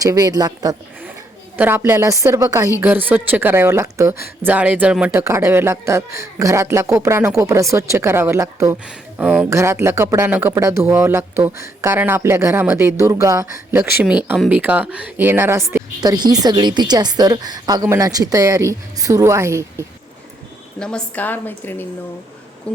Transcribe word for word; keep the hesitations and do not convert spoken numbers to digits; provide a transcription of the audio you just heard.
वेध लागतात. तर आपल्याला सर्व काही घर स्वच्छ करावं लागतं, जाळे जळमटं काढावे लागतात, घरातला कोपरा न कोपरा स्वच्छ करावा लागतो, घरातला कपडा न कपडा धुवावा लागतो, कारण आपल्या घरामध्ये दुर्गा, लक्ष्मी, अंबिका येणार असते. तर ही सगळी तिच्याच तर आगमनाची तयारी सुरू आहे. नमस्कार मैत्रिणींनो.